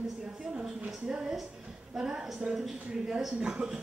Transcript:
Investigación, a las universidades, para establecer sus prioridades en recursos.